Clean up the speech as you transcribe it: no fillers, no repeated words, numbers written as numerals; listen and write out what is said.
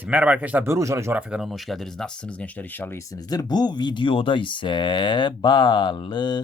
Merhaba arkadaşlar, Börü Hocalı Coğrafya kanalına hoş geldiniz. Nasılsınız gençler? İnşallah iyisinizdir. Bu videoda ise balık.